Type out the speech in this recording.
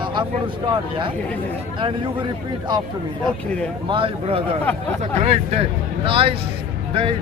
I'm going to start, yeah? And you will repeat after me. Yeah? Okay then. My brother, it's a great day. Nice day.